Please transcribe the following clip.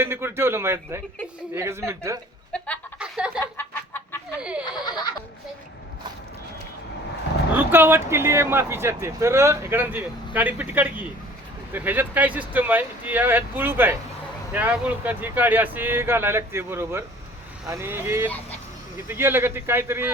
त्यांनी कुठे ठेवलं माहित नाही. एकच मिनिट. रुकावट के लिए माफी चाहते. तर इकडं ती काडी पिटी काडकी. तर ह्याच्यात काय सिस्टम आहे की ह्यात बुळूक आहे, ह्या बुळकात ही काडी अशी घालायला लागते बरोबर. आणि हे इथे गेलं का ती काहीतरी.